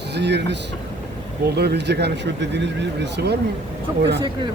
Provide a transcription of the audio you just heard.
Sizin yeriniz doldurabilecek hani şu dediğiniz birisi var mı? Orhan? Çok teşekkür ederim.